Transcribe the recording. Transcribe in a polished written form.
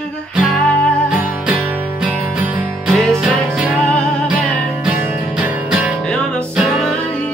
Sugar high, tastes like strawberries on a summer.